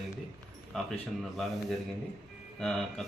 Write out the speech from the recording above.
Operation బాగానే జరిగింది.